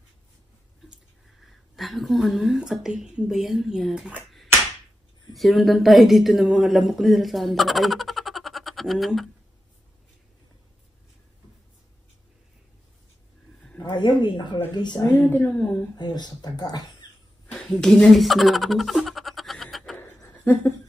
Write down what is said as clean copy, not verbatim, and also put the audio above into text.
Dami kong ano, kati. Ano ba yan? Nangyari. Sinundan tayo dito ng mga lamok ni Sandra. Ay, ano? Ayaw eh, nakalagay sa ano. Ayun, tinan mo. Ayaw sa taga. Ginalis na ako.